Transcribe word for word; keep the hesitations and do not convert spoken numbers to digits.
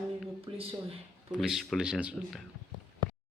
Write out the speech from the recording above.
Police. Police police inspector.